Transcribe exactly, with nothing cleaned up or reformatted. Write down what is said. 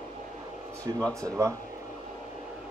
tři dvacet dva.